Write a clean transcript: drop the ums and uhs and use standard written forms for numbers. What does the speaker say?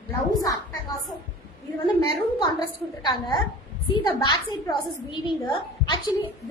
Blouse அட்டகாசம். இது வந்து மெரூன் கான்ட்ராஸ்ட் கொடுத்துருக்காங்க. See the back side process weaving. Actually.